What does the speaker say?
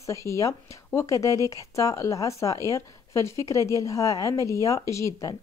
صحية وكذلك حتى العصائر، فالفكرة ديالها عملية جدا.